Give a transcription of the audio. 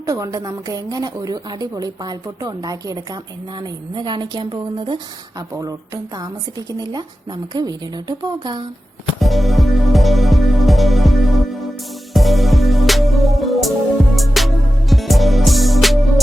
കൊണ്ട് നമുക്ക് എങ്ങനെ ഒരു അടിപൊളി പാൽപുട്ട് ഉണ്ടാക്കിയെടുക്കാം എന്നാണ് ഇന്ന് കാണിക്കാൻ പോകുന്നത്. അപ്പോൾ ഒട്ടും താമസിപ്പിക്കുന്നില്ല, നമുക്ക് വീഡിയോയിലോട്ട് പോകാം.